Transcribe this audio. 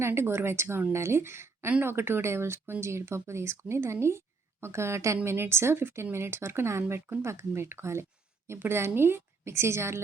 అంటే గోరువెచ్చగా ఉండాలి. అండ్ ఒక 2 టేబుల్ స్పూన్ జీడిపప్పు తీసుకుని దాన్ని ఒక 10 మినిట్స్ 15 మినిట్స్ వరకు నానబెట్టుకుని పక్కన పెట్టుకోవాలి. ఇప్పుడు దాన్ని మిక్సీ జార్లో.